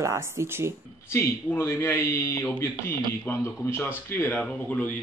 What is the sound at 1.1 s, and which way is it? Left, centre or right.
Speech, left.